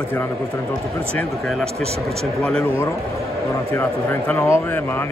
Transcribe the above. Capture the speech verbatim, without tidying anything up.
Tirando col trentotto per cento, che è la stessa percentuale loro, loro hanno tirato trentanove, ma.